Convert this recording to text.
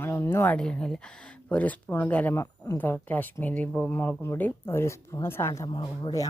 ഒന്നും ആഡ് ചെയ്യണില്ല. ഒരു സ്പൂൺ ഗരം കാശ്മീരി മുളക് പൊടി, ഒരു സ്പൂണ് സാദാ മുളക് പൊടി.